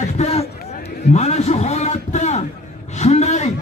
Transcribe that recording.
Mana shu holatda shunday.